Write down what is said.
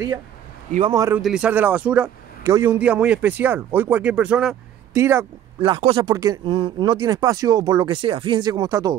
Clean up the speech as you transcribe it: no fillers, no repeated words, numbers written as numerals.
Y vamos a reutilizar de la basura, que hoy es un día muy especial. Hoy cualquier persona tira las cosas porque no tiene espacio o por lo que sea. Fíjense cómo está todo.